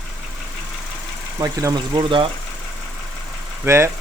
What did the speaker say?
Makinamız burada ve